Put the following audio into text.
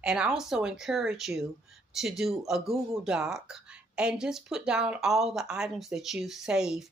And I also encourage you to do a Google Doc and just put down all the items that you save.